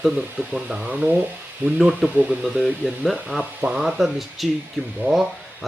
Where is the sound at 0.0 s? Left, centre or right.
Centre.